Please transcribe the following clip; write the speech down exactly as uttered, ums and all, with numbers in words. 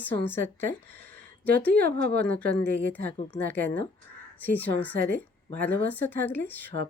সংসারটায় যতই অভাব অনটন লেগে থাকুক না কেন, সেই সংসারে ভালোবাসা থাকলে সব।